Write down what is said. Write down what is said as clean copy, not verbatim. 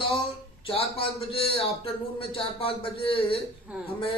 4-5 बजे आफ्टरनून में 4-5 बजे। हाँ। हमें।